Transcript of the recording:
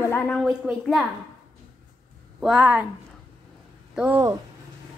Wala nang wait-wait lang. 1, 2.